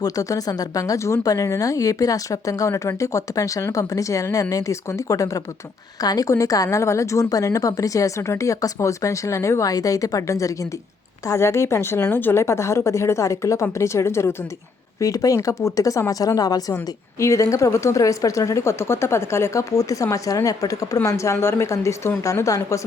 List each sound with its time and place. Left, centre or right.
0.0 s a woman's voice: left
15.0 s speech: left
16.7 s a woman's voice: left